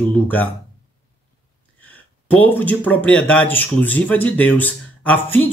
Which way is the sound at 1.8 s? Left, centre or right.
Centre.